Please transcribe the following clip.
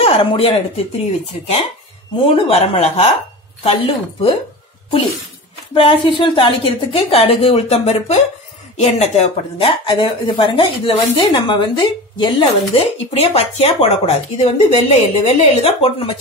அரை மூடியான எடுத்து திருவி வச்சிருக்கேன். 3 வரமிளகா, கல் உப்பு, புளி. இப்போ ஆஸ் யூஸ்வல் தாளிக்கிறதுக்கு கடுகு, உளுத்தம்பருப்பு, எண்ணெய் தேவைப்படுதுங்க. அது இது பாருங்க, இதுல வந்து நம்ம வந்து எள்ளை வந்து இப்படியே பச்சையா போடக்கூடாது. இது வந்து வெள்ளை எள்ளு, வெள்ளை எள்ளு தான் போட்டு நம்ம.